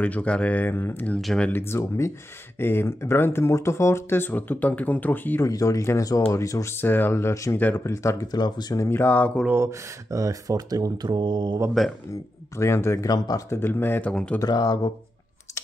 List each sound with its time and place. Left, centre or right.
0.0 s speech: centre
1.2 s speech: centre
1.5 s speech: left
5.5 s speech: left
6.8 s speech: left
8.3 s speech: left
8.7 s speech: left
9.5 s speech: right
12.1 s speech: left
14.1 s speech: centre
14.4 s speech: left